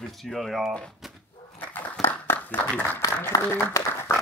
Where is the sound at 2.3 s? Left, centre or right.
Left.